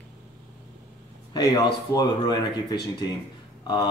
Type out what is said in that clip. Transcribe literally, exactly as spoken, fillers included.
Hey y'all, it's Floyd with Real Anarchy Fishing Team. Uh,